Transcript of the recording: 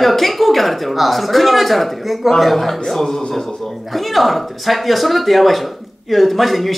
いや、健康保険払ってる俺。その国のやつ払ってるよ。健康保険払ってるよ。そうそうそうそうそう。国のは払ってる。いや、それだってやばいでしょ。いや、だってマジで入